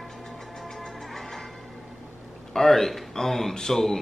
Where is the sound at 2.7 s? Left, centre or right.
Centre.